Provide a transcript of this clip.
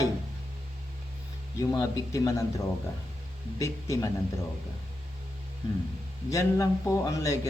Yung mga biktima ng droga. Biktima ng droga. Yan lang po ang legacy.